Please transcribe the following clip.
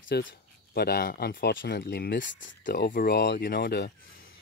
But I unfortunately missed the overall, you know, the